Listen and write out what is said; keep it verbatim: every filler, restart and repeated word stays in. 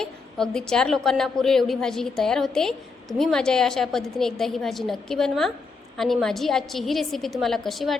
अगदी चार लोकांना पुरेल एवढी भाजी ही तयार होते. तुम्ही माझ्या या अशा पद्धतीने एकदा ही भाजी नक्की बनवा आणि माझी आजची ही रेसिपी तुम्हाला कशी वाटली?